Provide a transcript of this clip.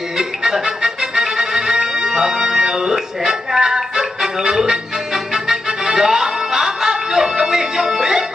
Tình thần nữ sẽ ra sức nữ nhi, đoạn phá pháp trường cho Nguyên Dung biết.